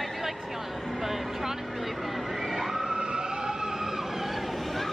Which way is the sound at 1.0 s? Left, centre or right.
Centre.